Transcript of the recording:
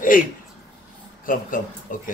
Hey, come, come. Okay.